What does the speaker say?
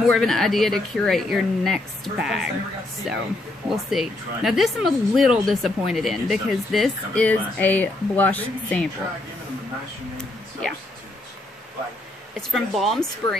More of an idea to curate your next bag. So we'll see. Now this I'm a little disappointed in because this is a blush sample. Yeah. It's from Balm Spring.